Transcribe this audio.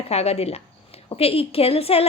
ಆಗೋದಿಲ್ಲ. ಓಕೆ, ಈ ಕೆಲಸ ಎಲ್ಲ.